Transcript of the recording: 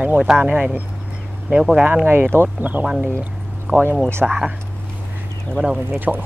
Đánh mồi tan thế này thì nếu có cá ăn ngay thì tốt, mà không ăn thì coi như mồi xả. Rồi bắt đầu mình mới trộn.